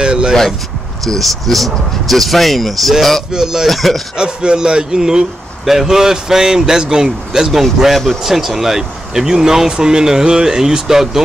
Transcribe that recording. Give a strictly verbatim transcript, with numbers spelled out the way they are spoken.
Like, like just, just, just famous. Yeah, I feel like I feel like you know that hood fame, that's gonna that's gonna grab attention. Like if you known from in the hood and you start doing.